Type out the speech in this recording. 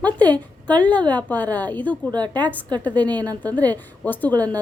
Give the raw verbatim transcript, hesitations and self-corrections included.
ಮತ್ತು ಕಳ್ಳ ವ್ಯಾಪಾರ, ಇದು ಕೂಡ ಟ್ಯಾಕ್ಸ್ ಕಟ್ಟದೇನೆ ಏನಂತಂದರೆ ವಸ್ತುಗಳನ್ನು.